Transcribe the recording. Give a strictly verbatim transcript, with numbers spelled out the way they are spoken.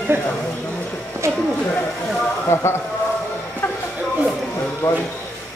Everybody.